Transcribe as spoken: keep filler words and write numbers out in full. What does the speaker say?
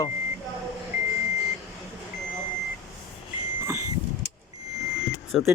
So,